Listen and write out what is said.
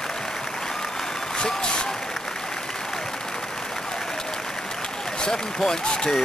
6, 7 points to